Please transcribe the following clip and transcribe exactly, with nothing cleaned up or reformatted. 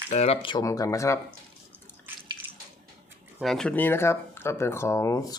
ไปรับชมกันนะครับ งานชุดนี้นะครับก็เป็นของ